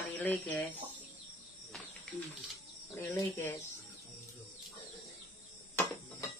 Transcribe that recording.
Lele, guys. Lele, guys.